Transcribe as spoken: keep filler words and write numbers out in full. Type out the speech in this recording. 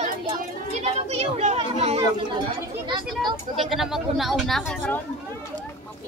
Hindi ka na mag-una-una kay karon.